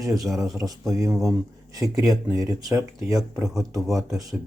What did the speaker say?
Зараз розповім вам секретний рецепт, як приготувати собі.